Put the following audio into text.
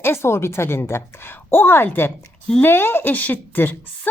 S orbitalinde. O halde L eşittir.